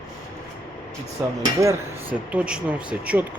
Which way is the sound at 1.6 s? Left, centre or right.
Centre.